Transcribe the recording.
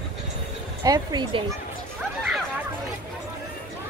Every day.